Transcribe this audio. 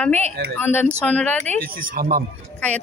Ondan sonra de This is hamam. Kayak.